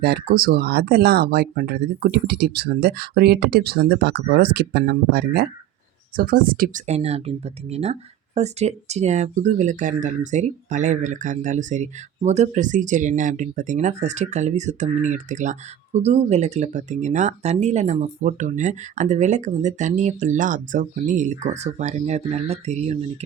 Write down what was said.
இருக்கும். ஸோ அதெல்லாம் அவாய்ட் பண்ணுறதுக்கு குட்டி குட்டி டிப்ஸ் வந்து ஒரு 8 டிப்ஸ் வந்து பார்க்க போகிறோம். ஸ்கிப் பண்ணாமல் பாருங்கள். So first tips என்ன அப்படின்னு பார்த்தீங்கன்னா, ஃபஸ்ட்டு புது விளக்காக இருந்தாலும் சரி, பழைய விளக்காக இருந்தாலும் சரி, மொதல் ப்ரொசீஜர் என்ன அப்படின்னு பார்த்தீங்கன்னா, ஃபஸ்ட்டு கழுவி சுத்தம் பண்ணி எடுத்துக்கலாம். புது விளக்கில் பார்த்தீங்கன்னா தண்ணியில் நம்ம போட்டோன்னே அந்த விளக்கு வந்து தண்ணியை ஃபுல்லாக அப்சர்வ் பண்ணி இழுக்கும். ஸோ பாருங்கள், அது நல்லா தெரியும்னு நினைக்கிறேன்.